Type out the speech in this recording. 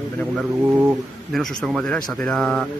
Hemen egon behar dugu denok sostengu batera, esatera.